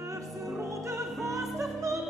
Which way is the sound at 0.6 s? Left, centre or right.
Right.